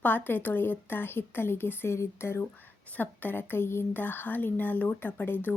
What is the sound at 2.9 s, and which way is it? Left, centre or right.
A woman's voice, left.